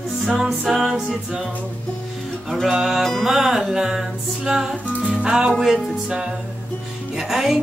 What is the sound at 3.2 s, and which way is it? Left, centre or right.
Music, centre.